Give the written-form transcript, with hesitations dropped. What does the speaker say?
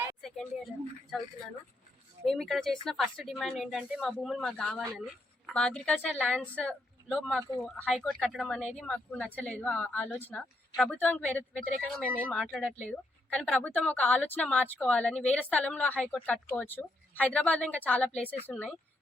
Second year చదువుతున్నాను. మేము ఇక్కడ చేసిన ఫస్ట్ డిమాండ్ ఏంటంటే మా భూములు మాకు కావాలని. మా అగ్రికల్చర్ ల్యాండ్స్లో మాకు హైకోర్టు కట్టడం అనేది మాకు నచ్చలేదు. ఆ ఆలోచన ప్రభుత్వానికి వ్యతిరేకంగా మేము ఏం మాట్లాడట్లేదు. కానీ ప్రభుత్వం ఒక ఆలోచన మార్చుకోవాలని, వేరే స్థలంలో హైకోర్టు కట్టుకోవచ్చు. హైదరాబాద్లో ఇంకా చాలా ప్లేసెస్ ఉన్నాయి.